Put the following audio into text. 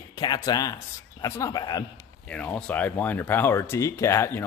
Cat's ass. That's not bad. You know, Sidewinder Power TCAT, you know.